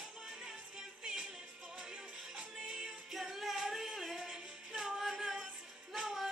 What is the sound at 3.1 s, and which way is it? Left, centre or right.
Music, centre.